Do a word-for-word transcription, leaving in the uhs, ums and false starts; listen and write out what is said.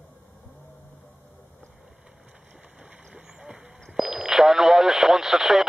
John Walsh wants the three.